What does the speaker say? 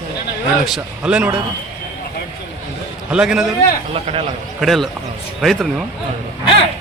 2 ಲಕ್ಷ. ಅಲ್ಲೇ ನೋಡಿ, ಅಲ್ಲಾಗೇನದ? ಎಲ್ಲ ಕಡೆ ಎಲ್ಲ. ಕಡೆಯಲ್ಲ. ರೈತರು ನೀವು?